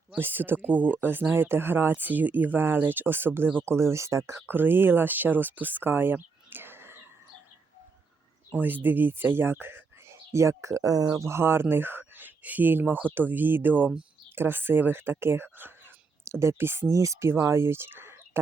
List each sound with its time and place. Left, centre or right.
0.2 s speech: right
4.3 s speech: right
8.5 s speech: right
10.3 s speech: right
11.2 s speech: right
16.2 s speech: right
16.9 s speech: right